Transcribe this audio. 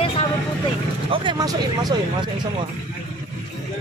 Sawo putih. Oke, masukin, masukin, masukin semua.